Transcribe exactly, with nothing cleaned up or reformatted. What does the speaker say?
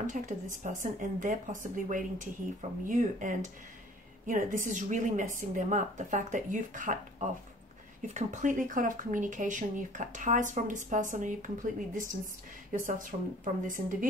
Contacted this person and they're possibly waiting to hear from you. And, you know, this is really messing them up. The fact that you've cut off, you've completely cut off communication, you've cut ties from this person, or you've completely distanced yourselves from, from this individual.